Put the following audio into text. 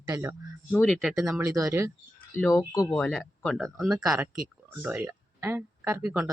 ഇട്ടല്ലോ, നൂലിട്ടിട്ട് നമ്മളിതൊരു lock പോലെ കൊണ്ടുവന്ന് ഒന്ന് കറക്കി കൊണ്ടുവരിക. കറക്കി.